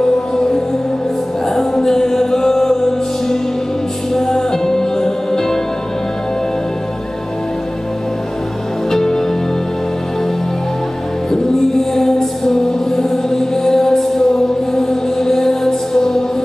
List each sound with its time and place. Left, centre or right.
1.5 s music: centre
4.1 s music: centre
8.9 s music: centre
11.9 s music: centre